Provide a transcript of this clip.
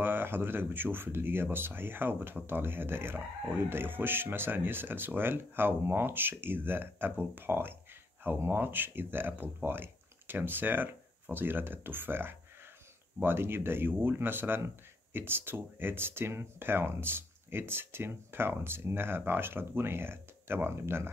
وحضرتك بتشوف الإجابة الصحيحة وبتحط عليها دائرة. هو يبدأ يخش مثلا يسأل سؤال: How much is the apple pie؟ How much is the apple pie؟ كم سعر فطيرة التفاح؟ وبعدين يبدأ يقول مثلا It's £10. It's £10. إنها ب10 جنيهات. طبعا نبدأ.